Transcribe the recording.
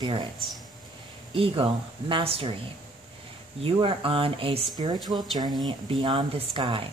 Spirit. Eagle, mastery. You are on a spiritual journey beyond the sky.